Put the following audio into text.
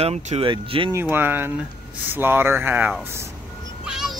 Come to a genuine slaughterhouse.